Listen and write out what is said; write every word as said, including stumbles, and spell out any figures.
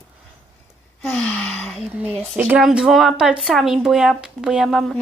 Ech, my jesteśmy. Ja gram dwoma palcami, bo ja, bo ja mam.